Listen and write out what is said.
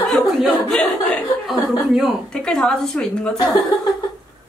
그렇군요. 아, 그렇군요. 댓글 달아주시고 있는 거죠?